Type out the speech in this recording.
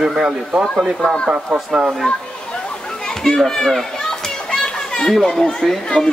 Mellé tartaléklámpát használni, illetve villanófényt, ami